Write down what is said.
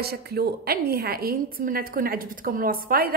شكله النهائي. نتمنى تكون عجبتكم الوصفة. إذا.